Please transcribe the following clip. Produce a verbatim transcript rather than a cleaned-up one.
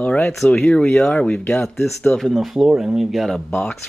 All right, so here we are. We've got this stuff in the floor and we've got a box.